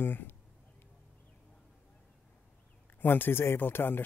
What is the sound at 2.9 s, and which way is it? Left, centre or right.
Speech, left.